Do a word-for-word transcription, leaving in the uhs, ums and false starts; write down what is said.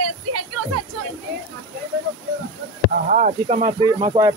Sí, aquí los hecho. Ajá, aquí está más, más suave.